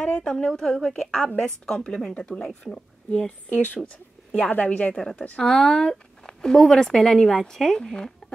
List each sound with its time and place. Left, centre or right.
0.0 s speech: left
3.4 s speech: left
4.3 s speech: left
5.4 s speech: centre